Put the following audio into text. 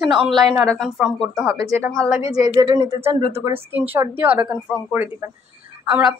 Online order confirm করতে হবে। যেটা ভালো লাগে, যে যেটা নিতে চান দ্রুত করে স্ক্রিনশট দিয়ে অর্ডার কনফার্ম করে দিবেন। আমরা।